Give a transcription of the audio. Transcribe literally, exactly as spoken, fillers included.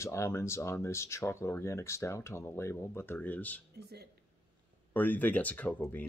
Almonds on this chocolate organic stout on the label, but there is. Is it? Or you think that's a cocoa bean?